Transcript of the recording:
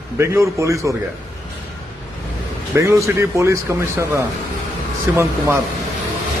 Bengaluru police ಅವ್ರಿಗೆ, Bengaluru city police commissioner Seemant Kumar.